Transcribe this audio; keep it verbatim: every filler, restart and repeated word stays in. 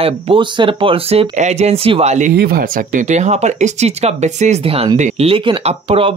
वो सिर्फ और सिर्फ एजेंसी वाले ही भर सकते हैं। तो यहाँ पर इस चीज का विशेष ध्यान दें। लेकिन अब प्रॉब्लम।